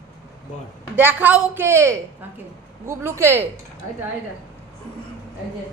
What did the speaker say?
বল। দেখাও ওকে। কাকে? গুবলুকে। এইটা, এইটা, এই যে।